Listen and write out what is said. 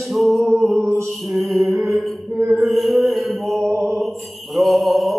Ἰησοῦσι.